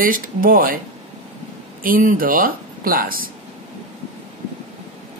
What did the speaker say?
Boy in the class.